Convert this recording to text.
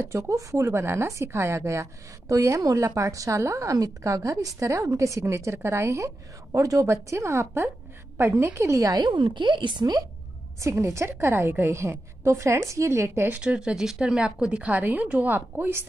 बच्चों को फूल बनाना सिखाया गया। तो यह मोहल्ला पाठशाला अमित का घर, इस तरह उनके सिग्नेचर कराए हैं और जो बच्चे वहाँ पर पढ़ने के लिए आए उनके इसमें सिग्नेचर कराए गए हैं। तो फ्रेंड्स, ये लेटेस्ट रजिस्टर मैं आपको दिखा रही हूँ जो आपको इस